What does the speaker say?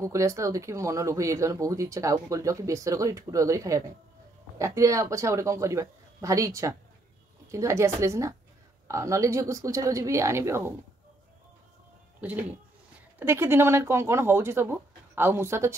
କୋଳି ଆସିଲା, ଆଉ ଦେଖି ମନ ଲୋଭ ହେଇଯାଇଥିଲା, ମାନେ ବହୁତ ଇଚ୍ଛା କାଉ କୋଳି ରଖି ବେସର କରି ଠୁକୁଟୁକା କରି ଖାଇବା ପାଇଁ। ରାତିରେ ପଛେ ଆଉ ଗୋଟେ କ'ଣ କରିବା, ଭାରି ଇଚ୍ଛା। କିନ୍ତୁ ଆଜି ଆସିଲେ ସିନା, ଆଉ ନହେଲେ ଝିଅକୁ ସ୍କୁଲ ଛାଡ଼ିବାକୁ ଯିବି, ଆଣିବି ଆଉ, ବୁଝିଲେ କି? ତ ଦେଖି ଦିନ ମାନେ କ'ଣ କ'ଣ ହେଉଛି ସବୁ। ଆଉ ମୂଷା ତ।